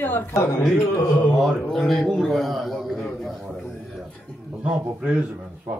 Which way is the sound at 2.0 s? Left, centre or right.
Centre.